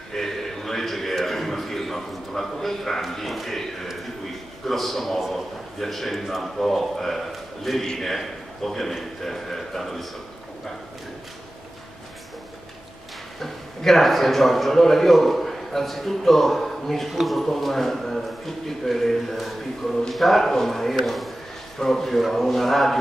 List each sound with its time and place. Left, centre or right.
0.1 s a man's voice: centre
7.8 s a man's voice: centre
8.1 s a man's voice: centre
13.4 s a man's voice: centre